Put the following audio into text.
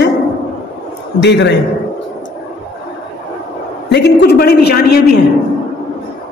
देख रहे हैं। लेकिन कुछ बड़ी निशानियां भी हैं।